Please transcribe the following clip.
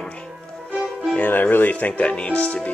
And I really think that needs to be